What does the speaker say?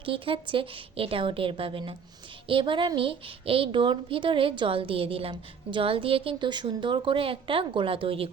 কী খাচ্ছে এটাও টের পাবে না। এবার আমি এই ডোর ভিতরে জল দিয়ে দিলাম। জল দিয়ে কিন্তু সুন্দর করে একটা গোলা তৈরি।